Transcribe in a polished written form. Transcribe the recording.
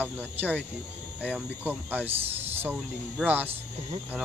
Have not charity, I am become as sounding brass and